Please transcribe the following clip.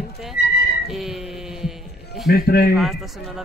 E Mentre basta, sono.